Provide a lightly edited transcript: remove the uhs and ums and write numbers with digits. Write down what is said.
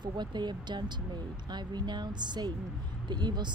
For what they have done to me. I renounce Satan, the evil.